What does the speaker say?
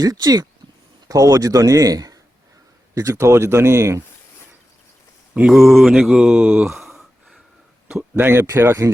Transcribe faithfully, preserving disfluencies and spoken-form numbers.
일찍 더워지더니 일찍 더워지더니 은근히 그 냉해 피해가 굉장히.